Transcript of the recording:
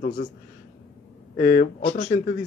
Entonces, otra gente dice